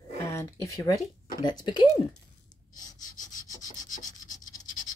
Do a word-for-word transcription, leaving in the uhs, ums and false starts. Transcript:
And if you're ready, let's begin.